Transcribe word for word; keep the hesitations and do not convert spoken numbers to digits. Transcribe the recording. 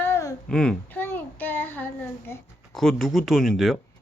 응. 돈 있어야 하는데. 그거 누구 돈인데요?